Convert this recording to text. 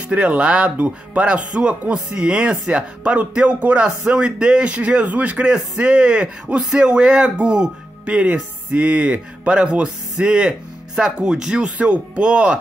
Estrelado para a sua consciência, para o teu coração, e deixe Jesus crescer, o seu ego perecer, para você sacudir o seu pó.